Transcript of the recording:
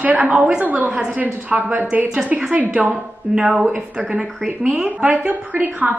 I'm always a little hesitant to talk about dates just because I don't know if they're gonna creep me, but I feel pretty confident.